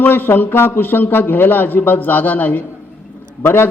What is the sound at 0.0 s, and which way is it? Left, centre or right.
A man's voice, left.